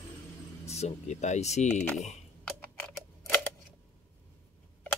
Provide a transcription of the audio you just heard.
Langsung kita isi.